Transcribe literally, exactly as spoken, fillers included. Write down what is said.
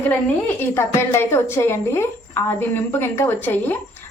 అన్నీ ఈ తప్పేళ్ళు అయితే వచ్చాయండి. దీని నింపుకి ఇంకా వచ్చాయి.